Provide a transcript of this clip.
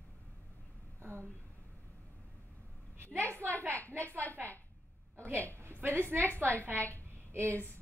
Next life hack. Next life hack. Okay, for this next life hack is.